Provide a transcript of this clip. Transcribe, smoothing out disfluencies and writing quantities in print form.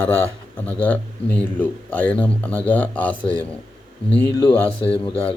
అనగా నీళ్లు, అయనం అనగా ఆశ్రయము. నీళ్లు ఆశ్రయముగా.